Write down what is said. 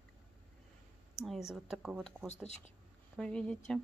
Из вот такой вот косточки, вы видите.